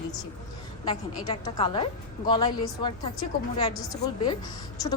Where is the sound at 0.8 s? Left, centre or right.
Centre.